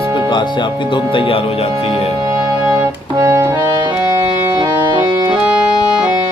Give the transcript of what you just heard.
इस प्रकार से आपकी धुन तैयार हो जाती है।